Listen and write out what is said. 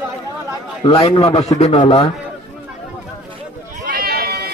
लाइनमा बसिदिनु होला।